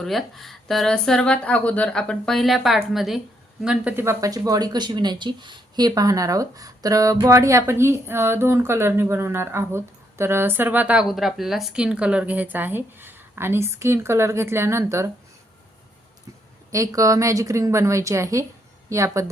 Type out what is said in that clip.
करूयात. तर सर्वात अगोदर आपण पहिल्या पार्टमध्ये गणपती बाप्पाची बॉडी कशी विणायची हे पाहणार आहोत. तर बॉडी आपण ही दोन कलरनी बनवणार आहोत. तर सर्वात अगोदर आपल्याला स्किन कलर घ्यायचा आहे आणि स्किन कलर घेतल्यानंतर एक मॅजिक रिंग बनवायची आहे या पद्धतीने.